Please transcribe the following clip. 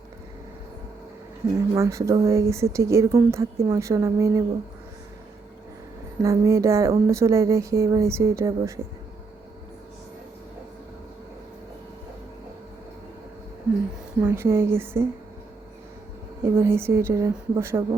মাংসটা হয়ে গেছে, ঠিক এরকম থাকতে মাংস নামিয়ে নেব। নামিয়ে এটা অন্য চুলায় রেখে এবার খিচুড়িটা বসে। মাংস হয়ে গেছে, এবার খিচুড়িটা বসাবো।